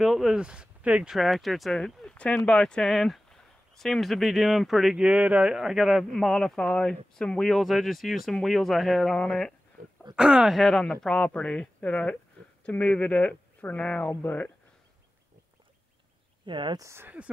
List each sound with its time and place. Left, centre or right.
0.0 s a man's voice: centre
0.4 s speech: centre
1.1 s a man's voice: centre
2.0 s speech: centre
4.9 s speech: centre
5.5 s a man's voice: centre
7.5 s a man's voice: centre
10.1 s speech: centre
10.5 s a man's voice: centre
17.2 s speech: right